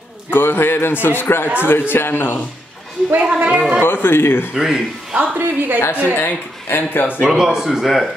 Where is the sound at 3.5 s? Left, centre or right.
Right.